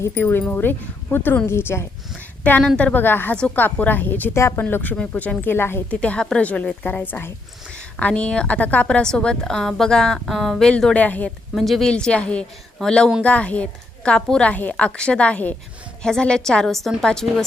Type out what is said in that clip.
ही पिवळी मोहरी उतरून घ्यायची आहे. त्यानंतर बघा, हा जो कापूर आहे, जिथे आपण लक्ष्मीपूजन केलं आहे तिथे हा प्रज्वलित करायचा आहे. आणि आता कापरासोबत बघा वेलदोडे आहेत, म्हणजे वेलची आहे, लवंगा आहेत, कापूर आहे, अक्षदा आहे. ह्या झाल्या चार वस्तू. पाचवी वस्तू.